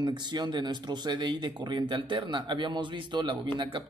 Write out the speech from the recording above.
Conexión de nuestro CDI de corriente alterna. Habíamos visto la bobina captiva.